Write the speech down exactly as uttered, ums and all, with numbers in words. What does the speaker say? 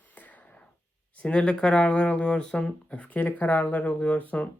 Sinirli kararlar alıyorsun, öfkeli kararlar alıyorsun.